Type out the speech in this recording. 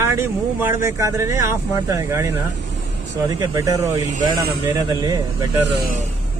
ಗಾಡಿ move ಮಾಡ್ಬೇಕಾದ್ರೇನೆ of ಮಾಡ್ತಾಳೆ ಗಾಡಿನ. ಸೊ ಅದಕ್ಕೆ ಬೆಟರ್ ಇಲ್ಲಿ ಬೇಡ, ನಮ್ಮ ಏರಿಯಾದಲ್ಲಿ ಬೆಟರ್.